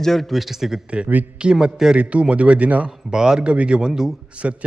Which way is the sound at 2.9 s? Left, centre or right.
Centre.